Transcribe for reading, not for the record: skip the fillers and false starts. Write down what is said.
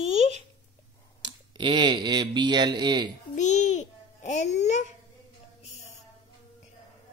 A A B L A. B L.